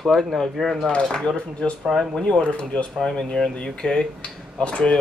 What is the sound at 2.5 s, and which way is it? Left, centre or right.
Speech, left.